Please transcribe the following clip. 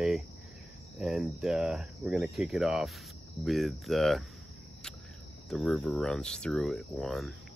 And we're going to kick it off with The River Runs Through It one.